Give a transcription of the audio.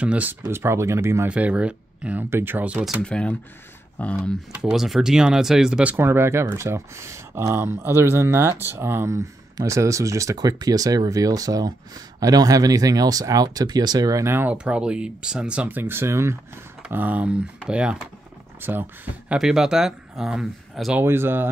This is probably going to be my favorite. You know, big Charles Woodson fan. If it wasn't for Deion, I'd say he's the best cornerback ever. So, other than that, like I said, this was just a quick PSA reveal. So I don't have anything else out to PSA right now. I'll probably send something soon. But yeah, so happy about that. As always,